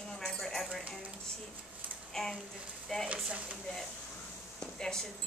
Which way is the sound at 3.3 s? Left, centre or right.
Right.